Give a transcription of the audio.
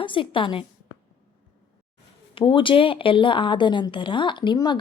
ಸಿಗ್ತಾನೆ. ಪೂಜೆ ಎಲ್ಲ ಆದ ನಂತರ ನಿಮ್ಮ.